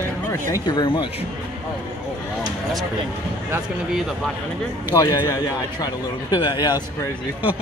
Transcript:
All right, thank you very much. Oh wow, man, that's crazy. That's going to be the black vinegar. Oh yeah. I tried a little bit of that. Yeah, that's crazy.